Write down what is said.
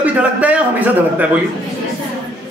धड़कता है या हमेशा धड़कता है? बोलिए।